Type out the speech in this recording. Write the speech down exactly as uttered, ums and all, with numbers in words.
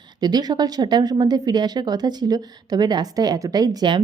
যদিও সকাল ছটার মধ্যে ফিরে আসার কথা ছিল, তবে রাস্তায় এতটাই জ্যাম।